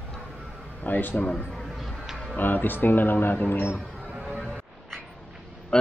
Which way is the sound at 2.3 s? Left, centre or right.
Left.